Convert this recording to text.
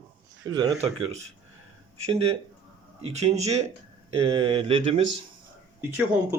Üzerine takıyoruz. Şimdi ikinci ledimiz iki home.